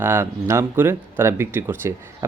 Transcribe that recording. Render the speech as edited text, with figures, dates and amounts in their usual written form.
নাম করে তারা বিক্রি করছে।